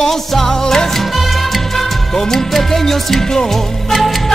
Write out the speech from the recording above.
González, como un pequeño ciclón.